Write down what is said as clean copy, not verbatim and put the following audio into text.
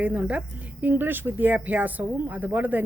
പറയുന്നുണ്ട്, ഇംഗ്ലീഷ് വിദ്യാഭ്യാസവും അതുപോലെ തന്നെ.